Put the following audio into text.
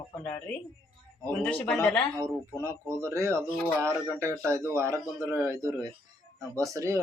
ಮಕ್ಕೊಂಡಾಳ್ರಿ. ಕುಂದ್ರಿಸಿ ಬಂದಲ್ಲ? ಅವರು ಪುನಾಕ್ ಹೋದ್ರಿ. ಅದು 6 ಗಂಟೆ ಇದು 6ಕ್ಕೆ ಬಂದ್ರ ಇದು ರೀ ಬಸ್ ರೀ.